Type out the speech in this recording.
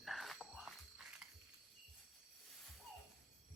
น่ากลัว